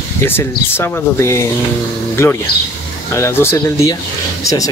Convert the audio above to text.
Es el sábado de Gloria, a las 12 del día se hace.